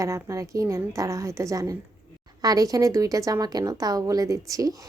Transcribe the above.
যারা আপনারা কিনেন তারা হয়তো জানেন। আর এখানে দুইটা জামা কেন তাও বলে দিচ্ছি।